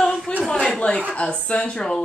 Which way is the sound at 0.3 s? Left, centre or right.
Left.